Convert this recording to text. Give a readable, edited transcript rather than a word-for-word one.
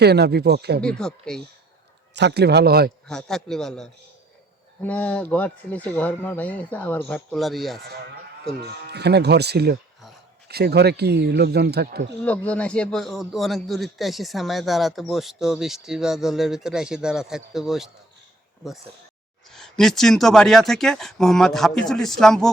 না বিপক্ষে আপনি? বিপক্ষেই। থাকলে ভালো হয়। হ্যাঁ, থাকলে ভালো হয়। মানে ঘর ছিল, সে ঘর মার ভেঙে গেছে, আবার ঘর তোলার ইয়ে আছে, তুলবো। এখানে ঘর ছিল, সে ঘরে কি লোকজন থাকতো? লোকজন এসে অনেক দূরিতে এসে সামায় দাঁড়াতে বসতো, বৃষ্টি বা দলের ভিতরে এসে দাঁড়া থাকতো, বসতো বসে। নিশ্চিন্ত বাড়িয়া থেকে মোহাম্মদ হাফিজুল ইসলাম।